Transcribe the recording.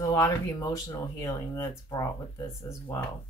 A lot of emotional healing that's brought with this as well.